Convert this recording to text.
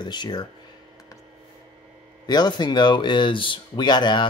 This year. The other thing, though, is we got asked.